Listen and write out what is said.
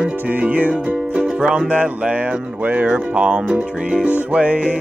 To you from that land where palm trees sway.